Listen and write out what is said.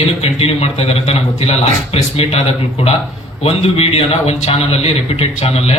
ಏನು ಕಂಟಿನ್ಯೂ ಮಾಡ್ತಾ ಇದಾರೆ ಅಂತ ನಂಗೆ ಗೊತ್ತಿಲ್ಲ. Last press meet ಆದಾಗ್ಲೂ ಕೂಡ ಒಂದು ವಿಡಿಯೋನ ಒಂದು ಚಾನಲ್ ಅಲ್ಲಿ, ರೆಪ್ಯೂಟೆಡ್ ಚಾನಲ್.